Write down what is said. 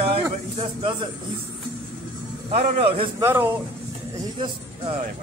Guy, but he just doesn't. He's, I don't know, his metal, he just, anyway.